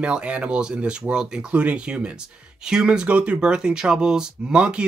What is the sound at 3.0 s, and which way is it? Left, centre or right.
Speech, right.